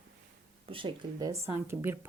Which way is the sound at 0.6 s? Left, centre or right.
Centre.